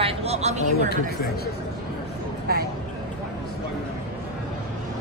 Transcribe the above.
Right, well, I'll meet you All the cook things. Bye.